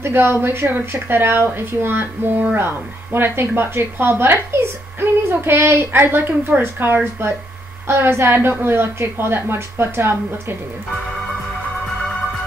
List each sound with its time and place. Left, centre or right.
0.0 s a woman's voice: right